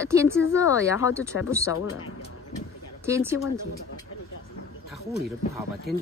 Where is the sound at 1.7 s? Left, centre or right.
Left.